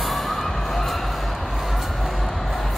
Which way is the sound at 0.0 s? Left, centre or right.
Centre.